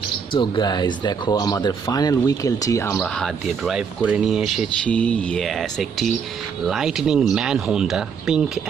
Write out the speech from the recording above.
তো গাইজ দেখো, আমাদের ফাইনাল ভেহিকেলটি আমরা হাত দিয়ে ড্রাইভ করে নিয়ে এসেছি। ইয়েস, একটি lightning man Honda, pink.